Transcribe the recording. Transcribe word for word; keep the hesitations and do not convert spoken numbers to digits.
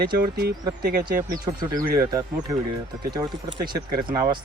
त्याच्यावरती प्रत्येकाचे आपले छोटे छोटे व्हिडिओ येतात, मोठे व्हिडिओ येतात, त्याच्यावरती प्रत्येक शेतकऱ्याचं नाव असतं.